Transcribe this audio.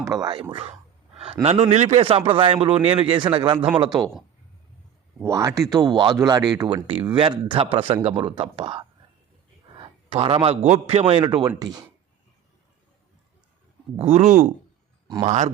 సాంప్రదాయములు, నన్ను నిలిపే సాంప్రదాయములు నేను చేసిన గ్రంథములతో వాటితో వాదులాడేటువంటి వ్యర్థ ప్రసంగములు తప్ప పరమ గోప్యమైనటువంటి గురు మార్గ.